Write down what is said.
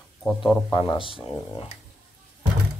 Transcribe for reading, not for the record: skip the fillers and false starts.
Kotor panas.